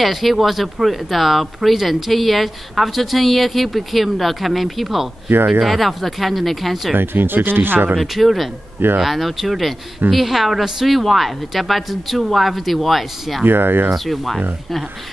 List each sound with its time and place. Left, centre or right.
0.0 s speech: centre
5.3 s speech: right
5.6 s speech: centre
7.0 s speech: right
8.0 s speech: centre
8.7 s speech: right
9.0 s speech: centre
13.5 s speech: right
13.9 s speech: centre